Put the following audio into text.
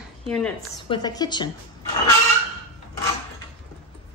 Units with a kitchen.